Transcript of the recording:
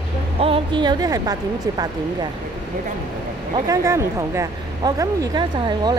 我見有啲係8點至8點嘅。每間唔同嘅。我間間唔同嘅。哦，咁而家就係我。